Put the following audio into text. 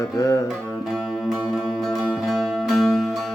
Beno.